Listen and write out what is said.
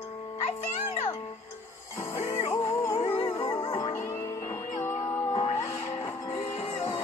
I found him!